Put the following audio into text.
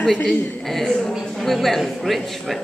We weren't rich, but